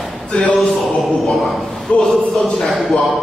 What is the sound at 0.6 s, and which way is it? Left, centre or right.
Speech, centre.